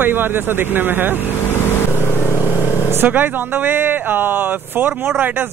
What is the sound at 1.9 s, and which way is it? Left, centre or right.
Vehicle, left.